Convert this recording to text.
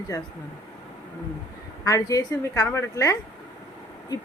చేస్తున్నాను. ఆడు చేసింది మీకు కనబడట్లే.